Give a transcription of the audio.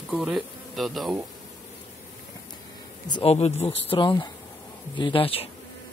Góry do dołu. Z obydwu stron widać.